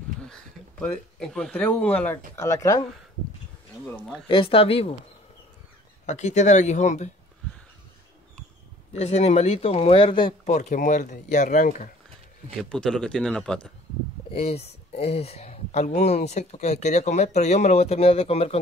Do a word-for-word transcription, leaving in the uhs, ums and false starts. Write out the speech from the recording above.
Pues encontré un alacrán. Está vivo. Aquí tiene el aguijón, ¿ve? Ese animalito muerde porque muerde y arranca. ¿Qué puta es lo que tiene en la pata? Es, es algún insecto que quería comer, pero yo me lo voy a terminar de comer con